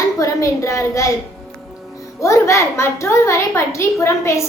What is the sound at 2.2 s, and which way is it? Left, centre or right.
A woman's voice, left.